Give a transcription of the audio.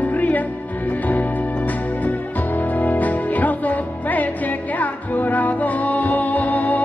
Ríe, que no sospeche que ha llorado.